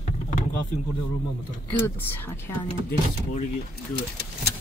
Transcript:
Good ah khianin. This is pretty good.